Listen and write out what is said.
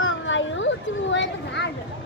Maior último é nada.